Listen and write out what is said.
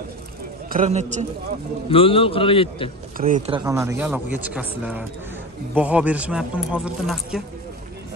40 nechi? 0047. 47 raqamlariga aloqaga chiqasizlar. Baho berishmayaptimi hozirda naqdga?